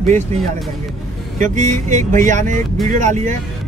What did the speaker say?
Waste नहीं जाने देंगे, क्योंकि एक भैया ने एक वीडियो डाली है।